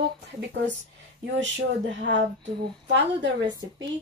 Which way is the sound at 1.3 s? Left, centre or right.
Right.